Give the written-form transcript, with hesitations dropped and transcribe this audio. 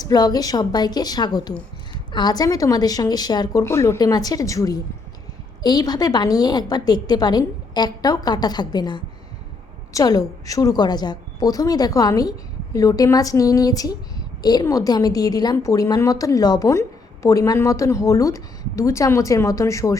ব্লগে সবাইকে স্বাগত। আজ আমি তোমাদের সঙ্গে শেয়ার করব লোটে মাছের ঝুড়ি। এইভাবে বানিয়ে একবার দেখতে পারেন, একটাও কাটা থাকবে না। চলো শুরু করা যাক। প্রথমে দেখো আমি লোটে মাছ নিয়ে নিয়েছি। এর মধ্যে আমি দিয়ে দিলাম পরিমাণ মতন লবণ, পরিমাণ মতন হলুদ, 2 চামচের মতন সরষে।